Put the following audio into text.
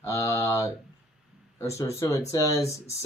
So it says